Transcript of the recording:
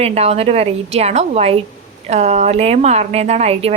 ഉണ്ടാവുന്ന ഒരു വെറൈറ്റിയാണ്. വൈറ്റ് ലേമാർണ എന്നാണ് ID.